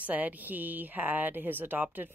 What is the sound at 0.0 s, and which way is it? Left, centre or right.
Speech, right.